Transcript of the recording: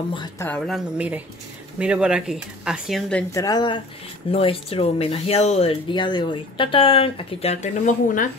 Vamos a estar hablando, mire, mire por aquí, haciendo entrada nuestro homenajeado del día de hoy. ¡Tatán! Aquí ya tenemos una.